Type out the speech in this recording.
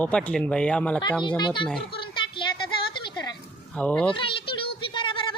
हो पाटलीन बाई, आम्हाला काम जमत नाही. करून ताटले, आता जावा तुम्ही करा. अहो. अजून राहिले तेवढी उपी बरा बरा.